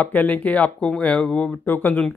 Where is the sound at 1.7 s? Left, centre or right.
Left.